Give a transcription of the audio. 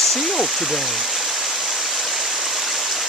Sealed today.